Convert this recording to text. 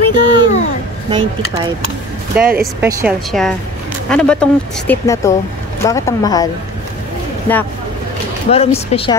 15.95. Dahil special siya. Ano ba tong step na to? Bakit ang mahal? Nak, warum special?